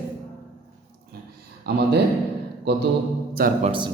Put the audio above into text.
আমাদের কত? 4%।